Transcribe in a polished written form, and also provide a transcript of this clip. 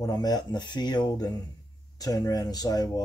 When I'm out in the field and turn around and say, well,